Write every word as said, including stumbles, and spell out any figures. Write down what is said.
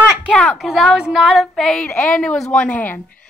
Not count, because that was not a fade and it was one hand.